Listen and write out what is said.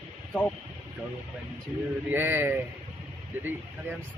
Stop kau pencuri. Jadi kalian.